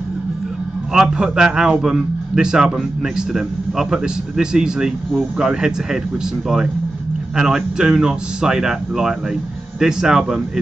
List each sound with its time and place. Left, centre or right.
0.9 s a man's voice: centre
7.3 s a man's voice: centre